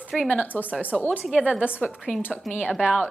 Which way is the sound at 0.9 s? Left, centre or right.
Centre.